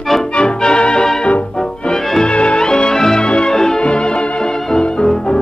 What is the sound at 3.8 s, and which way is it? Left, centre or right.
Music, left.